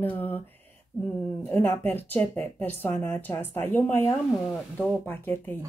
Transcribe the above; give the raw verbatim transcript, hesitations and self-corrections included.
în a percepe persoana aceasta. Eu mai am două pachete.